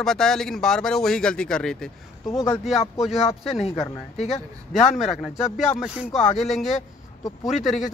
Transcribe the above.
बताया, लेकिन बार बार वो वही गलती कर रहे थे, तो वो गलती आपको जो है आपसे नहीं करना है, ठीक है। ध्यान में रखना है, जब भी आप मशीन को आगे लेंगे तो पूरी तरीके से।